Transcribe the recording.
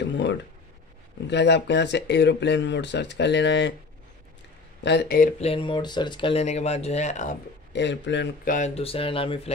Mode. Guys आपको यहाँ से aeroplane mode search कर लेना है। Guys airplane mode search कर लेने के बाद जो है आप एयरप्लेन का दूसरा नाम ही।